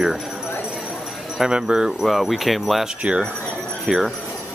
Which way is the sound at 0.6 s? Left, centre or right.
Centre.